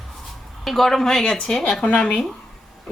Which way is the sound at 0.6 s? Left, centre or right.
Centre.